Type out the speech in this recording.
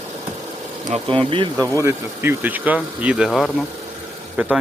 Автомобіль заводиться з півтичка, їде гарно. Питань.